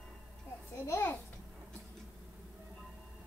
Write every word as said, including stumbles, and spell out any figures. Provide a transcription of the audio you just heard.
Yes, it is.